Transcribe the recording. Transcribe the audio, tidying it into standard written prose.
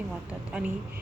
वाटतात आणि.